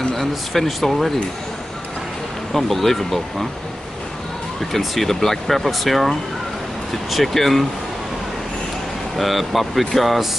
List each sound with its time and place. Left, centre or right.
0.1 s speech: centre
2.5 s speech: centre
4.6 s speech: centre
9.1 s speech: centre